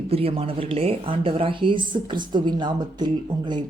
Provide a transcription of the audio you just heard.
பிரியமானவர்களே, ஆண்டவராகிய இயேசு கிறிஸ்துவின் நாமத்தில் உங்களை